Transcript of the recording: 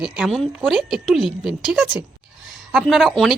এমন করে একটু লিখবেন, ঠিক আছে? আপনারা অনেক।